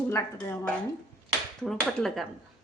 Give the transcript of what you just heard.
लागतं त्यामुळे आम्ही थोडं पतलं करणार.